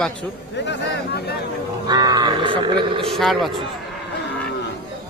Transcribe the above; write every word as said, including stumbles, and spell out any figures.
বাছুর, এগুলো সবগুলো কিন্তু ষাঁড় বাছুর।